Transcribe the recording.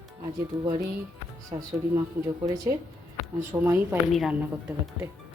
আজ দুবারই শাশুড়ি মা পুজো করেছে, সময়ই পাইনি রান্না করতে করতে।